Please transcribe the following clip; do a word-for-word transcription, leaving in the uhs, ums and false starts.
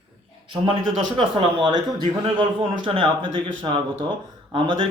সম্মানিত দর্শক, আসসালামু আলাইকুম। জীবনের গল্প অনুষ্ঠানে আপনাদেরকে স্বাগত। আমাদের।